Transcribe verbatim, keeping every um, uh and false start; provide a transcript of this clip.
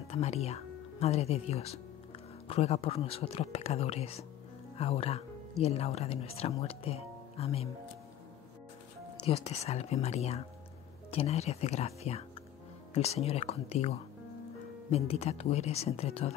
Santa María, Madre de Dios, ruega por nosotros pecadores, ahora y en la hora de nuestra muerte. Amén. Dios te salve María, llena eres de gracia, el Señor es contigo. Bendita tú eres entre todas.